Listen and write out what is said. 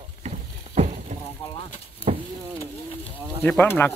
Merongkol lah. Ini Pak mlaku.